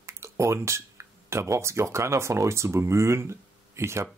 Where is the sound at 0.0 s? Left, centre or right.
Right.